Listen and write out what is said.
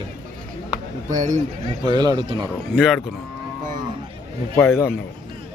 30 అడిగింది. 30,000 అడుగుతున్నారు. నువ్వే ఆడుకున్నావు? 35 అన్నావు.